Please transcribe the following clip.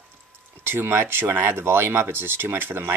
Too much when I have the volume up, it's just too much for the mic.